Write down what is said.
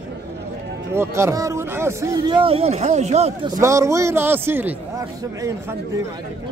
وقر. لاروي العسيلي يا الحاجات. لاروي العسيلي. هاك 70 خندي.